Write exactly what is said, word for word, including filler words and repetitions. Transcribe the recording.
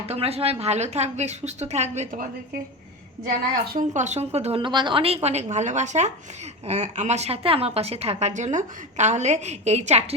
তোমরা সবাই ভালো থাকবে, সুস্থ থাকবে। তোমাদেরকে জানাই অসংখ্য অসংখ্য ধন্যবাদ, অনেক অনেক ভালোবাসা আমার সাথে আমার পাশে থাকার জন্য। তাহলে এই চাটনি।